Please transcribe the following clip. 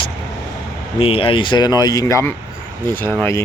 นี่ไอ solenoid ยิง dump นี่ solenoid ยิง